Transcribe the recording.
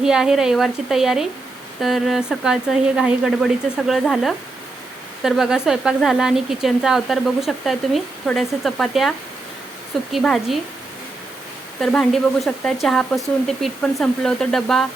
ही आहे रविवारची तयारी. तर सकाळचं हे घाई गडबडीचं सगळं झालं. तर बघा, स्वयंपाक झाला आणि किचनचा अवतार बघू शकताय तुम्ही. थोड्याशा चपात्या, सुकी भाजी. तर भांडी बघू शकताय, चहापासून ते पीठ पण संपलं होतं, डबा.